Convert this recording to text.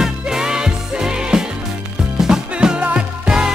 Dancing. I feel like.